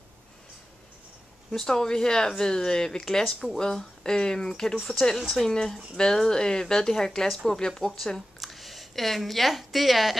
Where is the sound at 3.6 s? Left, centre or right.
Centre.